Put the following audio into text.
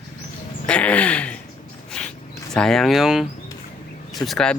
Sayang yung subscriber.